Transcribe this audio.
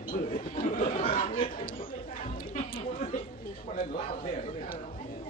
มันเล่นเล่าแท้เลย